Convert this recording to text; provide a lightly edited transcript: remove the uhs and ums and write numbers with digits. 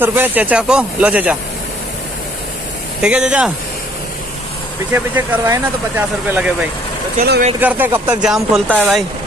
रुपए चचा को, लो चचा, ठीक है चचा, पीछे पीछे करवाए ना तो 50 रुपए लगे भाई। तो चलो वेट करते हैं कब तक जाम खुलता है भाई।